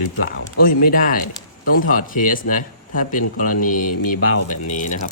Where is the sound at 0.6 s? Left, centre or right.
Left.